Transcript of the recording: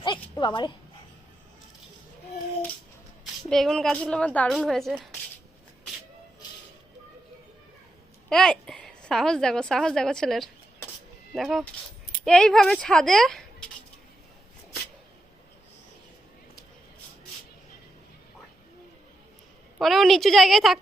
এই বাবারে, বেগুন গাছগুলো আমার দারুণ হয়েছে। এই সাহস দেখো, সাহস দেখো ছেলের, দেখো এইভাবে ছাদে। মানে ও নিচু জায়গায় থাকতে।